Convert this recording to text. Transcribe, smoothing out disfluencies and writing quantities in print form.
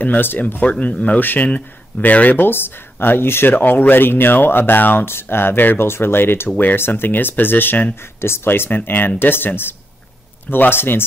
And most important motion variables. You should already know about variables related to where something is, position, displacement, and distance. Velocity and